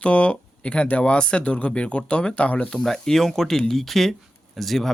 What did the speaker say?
এখানে দেওয়া আছে, দৈর্ঘ্য বের করতে হবে। তাহলে তোমরা এই অঙ্কটি লিখে যেভাবে